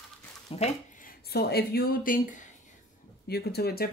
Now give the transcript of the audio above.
Okay, so if you think you could do it different.